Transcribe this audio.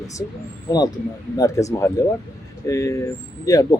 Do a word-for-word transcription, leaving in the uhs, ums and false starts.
on altı merkez mahalle var. E, diğer